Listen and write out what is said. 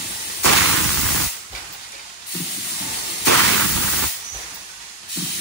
(no speech)